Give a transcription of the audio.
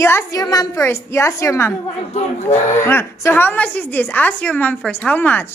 You ask your mom first. You ask your mom. So how much is this? Ask your mom first. How much?